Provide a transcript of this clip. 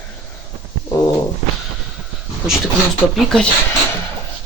О, хочете комусь попікать.